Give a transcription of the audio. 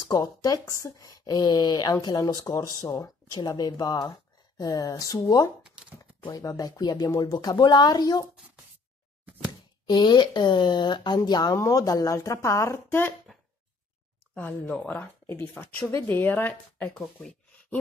Scottex, e anche l'anno scorso ce l'aveva suo. Poi vabbè, qui abbiamo il vocabolario e andiamo dall'altra parte. Allora, e vi faccio vedere, ecco qui.